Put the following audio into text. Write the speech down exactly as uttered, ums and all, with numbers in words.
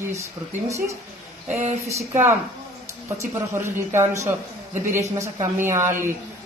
Προτίμησης. Ε, φυσικά το τσίπουρο χωρίς γλυκάνισο δεν περιέχει μέσα καμία άλλη.